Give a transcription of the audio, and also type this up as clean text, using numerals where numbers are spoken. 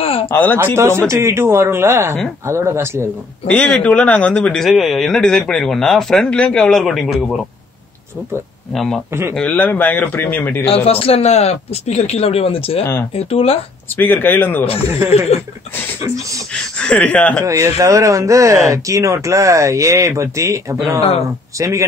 அதெல்லாம் சீப், ரொம்ப TV2 வரும்ல, அதோட காஸ்ட்லியா இருக்கும். TV2ல நாங்க வந்து என்ன டிசைட் பண்ணிருக்கோம்னா ஃப்ரண்ட்லயும் கெவ்லார் கோட்டிங் கொடுக்க போறோம். சூப்பர். ஆமா, எல்லாமே பயங்கர பிரீமியம் மெட்டீரியல். ஃபர்ஸ்ட்ல என்ன ஸ்பீக்கர் கீழ அப்படியே வந்துச்சு, இது 2ல ஸ்பீக்கர் கையில இருந்து வரும். சரியா? இதை தவிர வந்து கீநோட்ல ஏஐ பத்தி, அப்புறம் செமி.